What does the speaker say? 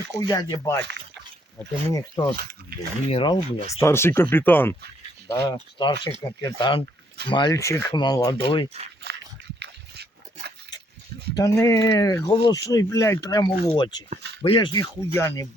Ніхуя не бачу. А ти мені хто? Генерал, блядь? Старший капітан. Да, старший капитан, мальчик молодой. Та не голосуй, блядь, прямо в очі. Бо я ж ніхуя не